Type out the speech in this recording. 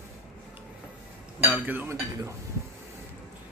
डाल के दो, मैं दे दो।